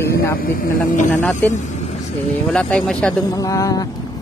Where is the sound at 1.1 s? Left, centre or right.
Centre.